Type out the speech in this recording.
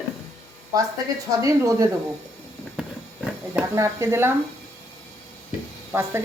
5 থেকে 6 দিন রোদে দেবো। এই ঢাকনা আটকে দিলাম। 5 থেকে